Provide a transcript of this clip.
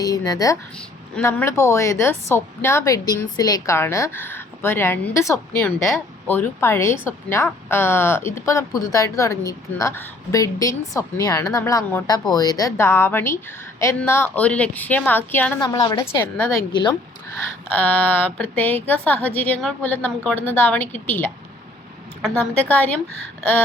ചെയ്യുന്നത്. നമ്മൾ പോയത് സ്വപ്ന വെഡ്ഡിങ്സിലേക്കാണ്. അപ്പോൾ രണ്ട് സ്വപ്നയുണ്ട്. ഒരു പഴയ സ്വപ്ന, ഇതിപ്പോൾ പുതുതായിട്ട് തുടങ്ങിയിരിക്കുന്ന വെഡ്ഡിങ് സ്വപ്നയാണ്. നമ്മൾ അങ്ങോട്ടാണ് പോയത്. ധാവണി എന്ന ഒരു ലക്ഷ്യമാക്കിയാണ് നമ്മളവിടെ ചെന്നതെങ്കിലും പ്രത്യേക സാഹചര്യങ്ങൾ മൂലം നമുക്ക് അവിടെ നിന്ന് ധാവണി കിട്ടിയില്ല. ഒന്നാമത്തെ കാര്യം.